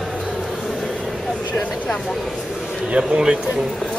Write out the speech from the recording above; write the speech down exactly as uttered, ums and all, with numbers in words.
Je vais la mettre là, moi. Il y a bon les troncs.